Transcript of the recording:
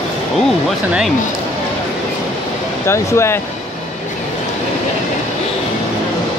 Oh, what's her name? Don't swear.